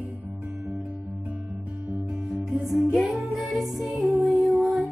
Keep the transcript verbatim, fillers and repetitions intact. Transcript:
'Cause I'm getting good at seeing what you want.